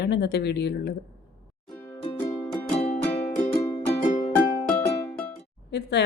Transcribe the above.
ഇന്നത്തെ വീഡിയോയിലുള്ളത്. ഇത്.